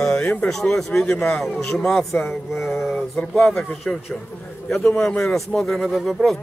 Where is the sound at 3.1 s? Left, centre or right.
Centre.